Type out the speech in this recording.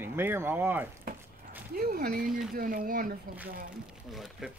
Me or my wife? You, honey, and you're doing a wonderful job.